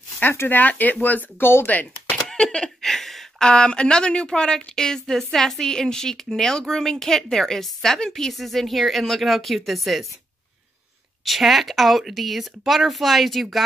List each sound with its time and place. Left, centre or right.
0.2 s speech: left
0.5 s speech: left
1.4 s speech: left
2.3 s speech: centre
2.8 s a sound: centre
3.3 s a woman's voice: left; by 10.0 s centre
11.2 s a woman's voice: centre